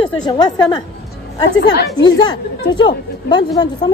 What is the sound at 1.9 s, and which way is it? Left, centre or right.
Speech, centre.